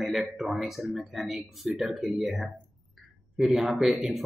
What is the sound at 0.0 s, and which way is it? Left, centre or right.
Speech, centre.